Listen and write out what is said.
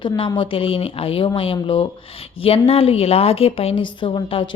తున్నామో తెలియని అయోమయంలో ఎన్నాళ్ళు ఇలాగే పయనిస్తూ ఉంటావు?